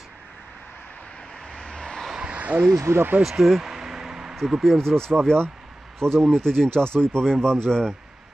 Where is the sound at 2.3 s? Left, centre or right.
Right.